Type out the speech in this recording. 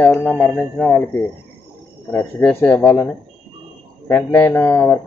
ఎవరైనా మరణించినా వాళ్ళకి మరి ఎక్స్గ్రేషియా ఇవ్వాలని, front line work.